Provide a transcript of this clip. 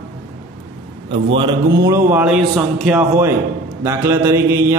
વર્ગમૂળવાળી સંખ્યા હોય, દાખલા તરીકે અહીંયા.